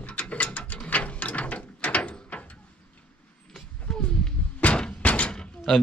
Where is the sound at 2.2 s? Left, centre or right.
Left.